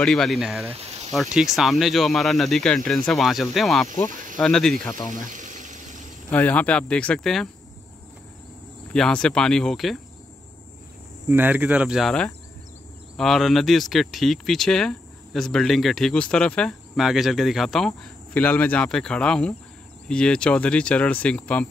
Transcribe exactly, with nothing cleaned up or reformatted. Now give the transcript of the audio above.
बड़ी वाली नहर है। और ठीक सामने जो हमारा नदी का एंट्रेंस है वहाँ चलते हैं, वहाँ आपको नदी दिखाता हूँ मैं। यहाँ पे आप देख सकते हैं, यहाँ से पानी होके नहर की तरफ जा रहा है और नदी उसके ठीक पीछे है, इस बिल्डिंग के ठीक उस तरफ है। मैं आगे चल के दिखाता हूँ। फ़िलहाल मैं जहाँ पे खड़ा हूँ ये चौधरी चरण सिंह पंप।